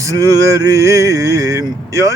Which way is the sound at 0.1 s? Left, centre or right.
Right.